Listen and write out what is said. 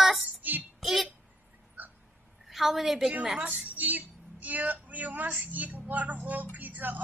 Eat how many Big Macs? You must eat one whole pizza.